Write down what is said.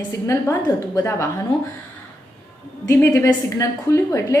Signal બંધ હતું, બધા વાહનો ધીમે ધીમે સિગ્નલ ખુલ્યું એટલે.